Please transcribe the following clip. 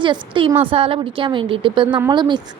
Just ഈ മസാല പിടിക്കാൻ വേണ്ടിയിട്ട് ഇപ്പം നമ്മൾ മിക്സ്.